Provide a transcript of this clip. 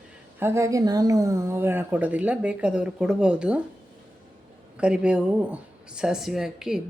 ಹಾಗಾಗಿ ನಾನು ಒಗ್ಗರಣೆ ಕೊಡೋದಿಲ್ಲ, ಬೇಕಾದವರು ಕೊಡ್ಬೋದು. ಕರಿಬೇವು, ಸಾಸಿವೆ ಹಾಕಿ.